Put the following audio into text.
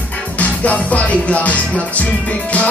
Got bodyguards, got two big cars.